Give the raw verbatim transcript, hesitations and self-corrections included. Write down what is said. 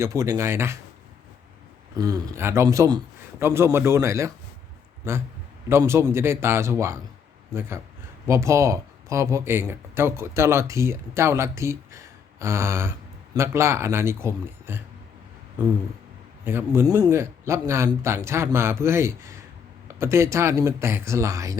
จะพูดยังไงนะ อืมอ่าดอมส้ม ดอมส้มมาดูหน่อยแล้ว นะดอมส้มจะได้ตาสว่างนะครับ ว่าพ่อพ่อพวกเองอ่ะเจ้าเจ้าลัทธิเจ้าลัทธิ อ่านักล่าอาณานิคมเนี่ยนะ อืม นะครับเหมือนมึงอะรับงานต่างชาติมาเพื่อให้ ประเทศชาตินี่มันแตกสลายนะ